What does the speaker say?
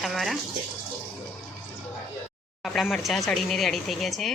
તમારા આપણા મરચાં ચડીને રેડી થઈ ગયા છે.